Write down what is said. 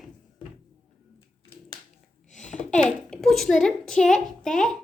Evet, ipuçlarım K, D.